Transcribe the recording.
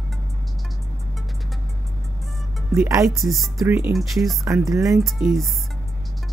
The height is 3 inches and the length is